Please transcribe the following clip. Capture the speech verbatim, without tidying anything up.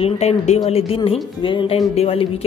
Valentine day वाले दिन नहीं, वैलेंटाइन डे वाले वीकेंड।